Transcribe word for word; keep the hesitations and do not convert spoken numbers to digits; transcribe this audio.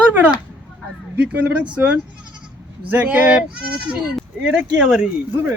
বেটা বিকল বেটা শোন জ্যাকেট। এটা কি আবার?